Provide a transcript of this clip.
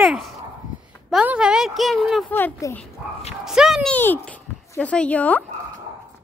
Vamos a ver quién es más fuerte. ¡Sonic! ¿Yo soy yo?